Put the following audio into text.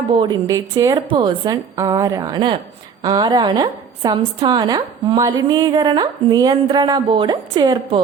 ബോർഡിന്റെ ചെയർപേഴ്സൺ ആരാണ്? ആരാണ് സംസ്ഥാന മലിനീകരണ നിയന്ത്രണ ബോർഡ് ചെയർപേഴ്സൺ?